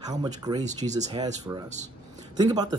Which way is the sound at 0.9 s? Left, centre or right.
Right.